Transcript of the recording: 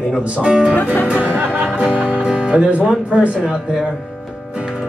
They know the song. But there's one person out there.